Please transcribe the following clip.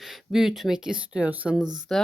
Büyütmek istiyorsanız da.